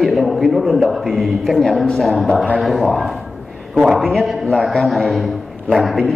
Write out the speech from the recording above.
Hiện là một cái nốt đơn độc thì các nhà lâm sàng đặt hai câu hỏi. Câu hỏi thứ nhất là ca này lành tính.